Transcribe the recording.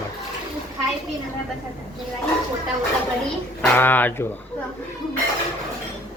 ખાઈ પીને હવે બસ આ ધંધે લાગી, પોતા બોતા કરીએ. હા, જો.